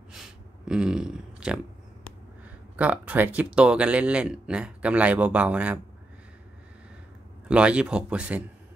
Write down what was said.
จะ ก็เทรดคริปโตกันเล่นๆนะกำไรเบาๆนะครับ 126%